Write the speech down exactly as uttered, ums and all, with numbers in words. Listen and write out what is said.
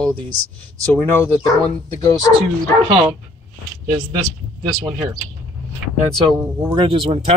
These. So we know that the one that goes to the pump is this, this one here. And so what we're gonna do is we're gonna attach